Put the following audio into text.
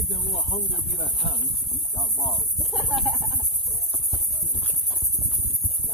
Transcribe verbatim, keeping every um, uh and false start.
The little hunger be like, huh, we should eat dog balls.